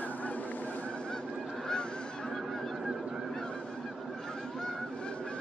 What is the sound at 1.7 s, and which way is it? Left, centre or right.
Goose, centre.